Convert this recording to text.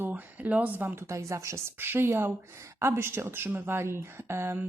Los Wam tutaj zawsze sprzyjał, abyście otrzymywali.